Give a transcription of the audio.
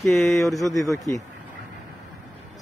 Και οριζόντιοι δοκοί.